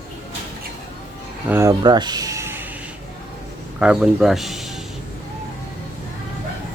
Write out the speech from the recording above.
Brush. Carbon brush.